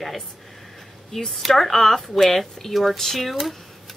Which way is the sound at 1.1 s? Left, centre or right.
Centre.